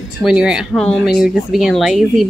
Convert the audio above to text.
When you're at home and you're just being lazy.